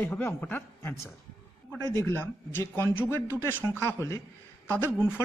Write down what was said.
হবে অঙ্কটার অ্যান্সার। অঙ্কটাই দেখলাম যে কনজুগেট দুটো সংখ্যা হলে তাদের গুণফল।